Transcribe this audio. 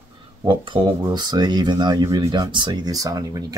What Paul will see, even though you really don't see this only when you